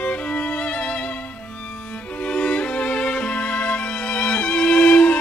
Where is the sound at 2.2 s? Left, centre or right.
Left.